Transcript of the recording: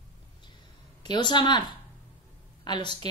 Que osa amar a los que